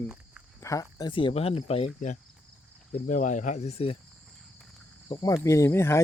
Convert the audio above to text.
พระจั่งซี้บ่ทันได้ไปจักเทื่อ ขึ้นไปไหว้พระซื่อๆ ตกมาปีนี้มีหา